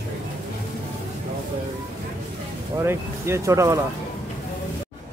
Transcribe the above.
और एक ये छोटा वाला।